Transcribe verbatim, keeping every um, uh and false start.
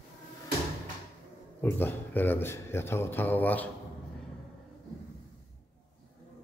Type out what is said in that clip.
Burada belə bir yataq otağı var.